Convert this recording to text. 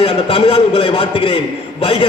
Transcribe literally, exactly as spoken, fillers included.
அந்த தமிழால் உங்களை வாழ்த்துகிறேன். வைகை.